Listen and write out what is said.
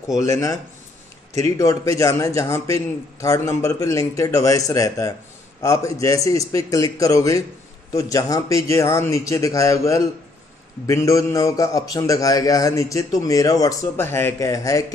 खोल लेना है। 3 डॉट पे जाना है, जहाँ पे थर्ड नंबर पे लिंक डिवाइस रहता है। आप जैसे इस पर क्लिक करोगे तो जहाँ पे यहाँ नीचे दिखाया हुआ है विंडोज 9 का ऑप्शन दिखाया गया है नीचे, तो मेरा व्हाट्सएप हैक है। हैक।